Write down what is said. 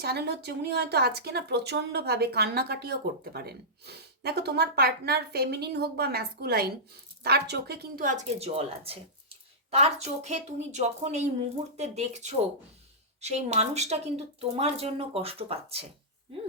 Channel হচ্ছে উনি হয়তো আজকে না প্রচণ্ডভাবে কান্নাকাটিও করতে পারেন। দেখো, তোমার পার্টনার ফেমিনিন হোক বা ম্যাসকুলাইন, তার চোখে কিন্তু আজকে জল আছে। তার চোখে তুমি যখন এই মুহূর্তে দেখছো, সেই মানুষটা কিন্তু তোমার জন্য কষ্ট পাচ্ছে।